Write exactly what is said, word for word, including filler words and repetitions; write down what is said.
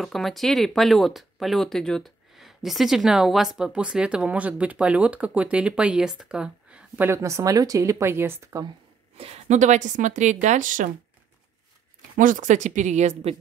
Материи, полет, полет идет. Действительно, у вас после этого может быть полет какой-то или поездка. Полет на самолете или поездка. Ну, давайте смотреть дальше. Может, кстати, переезд быть.